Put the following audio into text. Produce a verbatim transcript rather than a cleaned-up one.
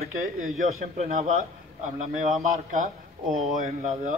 Perquè eh, jo sempre anava amb la meva marca o en la de,